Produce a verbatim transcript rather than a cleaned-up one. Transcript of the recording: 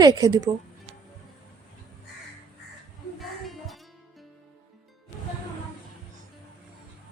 রেখে দিব।